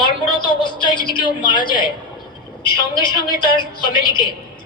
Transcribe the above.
কর্মরত অবস্থায় যদি কেউ মারা যায়, সঙ্গে সঙ্গে তার ফ্যামিলিকে।